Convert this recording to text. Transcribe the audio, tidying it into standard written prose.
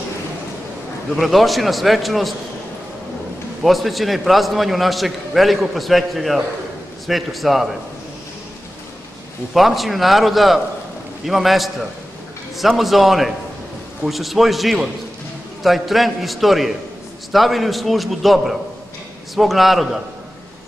Dobrodošli na svečanost posvećena praznovanju našeg velikog prosvetitelja Svetog Save. U pamćenju naroda ima mesta samo za one koji su svoj život, taj tren istorije, stavili u službu dobra svog naroda.